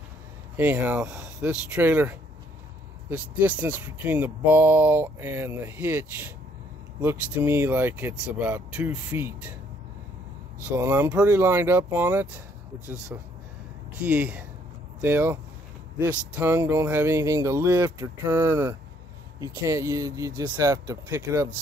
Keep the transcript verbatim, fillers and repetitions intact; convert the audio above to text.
Anyhow, this trailer, this distance between the ball and the hitch looks to me like it's about two feet. So, and I'm pretty lined up on it, which is a key deal. This tongue don't have anything to lift or turn, or you can't, you, you just have to pick it up.